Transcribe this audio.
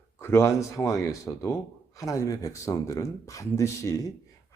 그러한 상황에서도 하나님의 백성들은 반드시